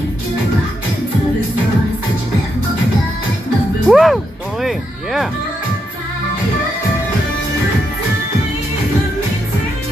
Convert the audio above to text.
Woo! Okay, yeah.